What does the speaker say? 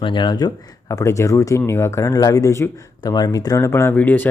જણાવજો. આપણે જરૂરથી નિરાકરણ લાવી દઈશું. તમારા મિત્રોને પણ આ વિડીયો.